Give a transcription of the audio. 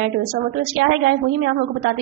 Twist. और वो twist क्या है गाइस, वही मैं आप लोगों को बताती।